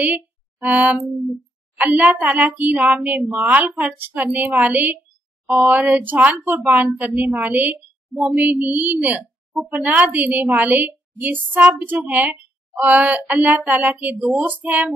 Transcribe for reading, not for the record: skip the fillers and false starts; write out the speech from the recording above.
अल्लाह ताला की राह में माल खर्च करने वाले और जान कुर्बान करने वाले, मोमिनीन को पनाह देने वाले, ये सब जो है और अल्लाह ताला के दोस्त हैं।